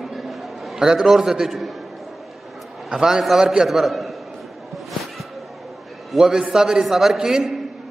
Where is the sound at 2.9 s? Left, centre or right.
Centre.